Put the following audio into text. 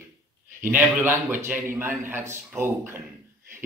In every language any man hath spoken.